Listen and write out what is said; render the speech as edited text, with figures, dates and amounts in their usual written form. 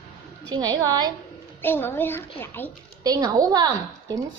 Suy nghĩ coi. Đi ngủ đi thức dậy. Đi ngủ phải không? Chính.